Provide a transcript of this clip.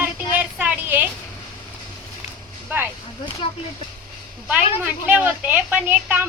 Party wear sari आहे. Bye. अगं, chocolate. बाई म्हटले होते, पण एक काम.